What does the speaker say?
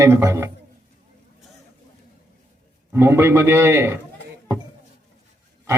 मी पाहिला. मुंबईमध्ये.